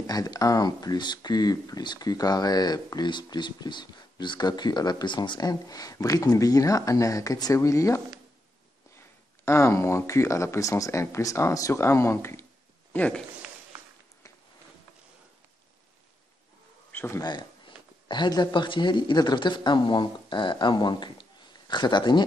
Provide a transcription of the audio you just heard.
هاد 1 plus q plus q carré plus plus plus jusqu'à q à la puissance n، بغيت نبينها انها كتساوي ليا 1 moins q à la puissance n plus 1 sur 1 moins q، ياك؟ شوف معايا هاد la partie هادي الا ضربتها في 1 moins q خصها تعطيني.